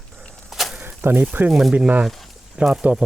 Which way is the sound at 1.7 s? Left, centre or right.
Right.